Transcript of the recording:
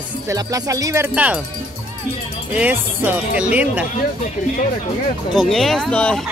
De la Plaza Libertad. Eso, qué linda. Con esto.